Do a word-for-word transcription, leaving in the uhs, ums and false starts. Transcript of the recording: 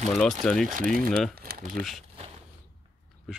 Man lässt ja nichts liegen, ne? Das ist.